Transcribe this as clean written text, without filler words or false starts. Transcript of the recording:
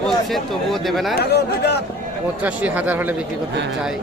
বলছে, তবুও দেবে না। 85,000 হলে বিক্রি করতে চাই।